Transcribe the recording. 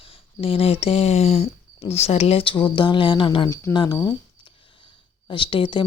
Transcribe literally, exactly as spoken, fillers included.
నేనైతే సర్లే చూద్దాంలే అని అంటున్నాను. ఫస్ట్ అయితే.